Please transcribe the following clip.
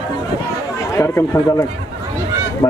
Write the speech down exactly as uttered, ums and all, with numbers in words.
कार्यक्रम सञ्चालक।